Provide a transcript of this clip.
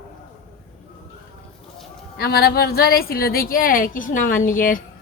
আমার আবার জ্বর ছিল দেখে কৃষ্ণ আমার নিজের।